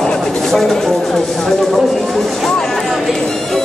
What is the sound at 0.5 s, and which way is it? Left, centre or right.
Speech, centre.